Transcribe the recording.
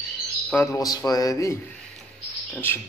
فهاد الوصفة هذه كنشد.